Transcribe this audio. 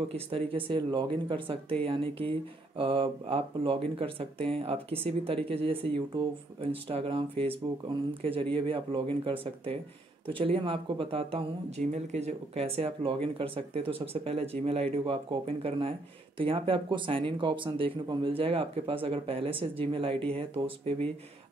किस तरीके से लॉगिन कर सकते हैं, यानी कि आप लॉगिन कर सकते हैं आप किसी भी तरीके से, जैसे यूट्यूब, इंस्टाग्राम, फेसबुक, उनके ज़रिए भी आप लॉगिन कर सकते हैं। तो चलिए मैं आपको बताता हूँ जीमेल के जो कैसे आप लॉगिन कर सकते हैं। तो सबसे पहले जीमेल आईडी को आपको ओपन करना है। तो यहाँ पे आपको साइन इन का ऑप्शन देखने को मिल जाएगा। आपके पास अगर पहले से जीमेल आईडी है तो उस पर भी